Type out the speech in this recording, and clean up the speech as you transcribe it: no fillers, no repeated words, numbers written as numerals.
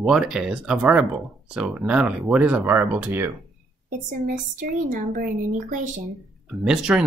What is a variable? So, Natalie, what is a variable to you? It's a mystery number in an equation. A mystery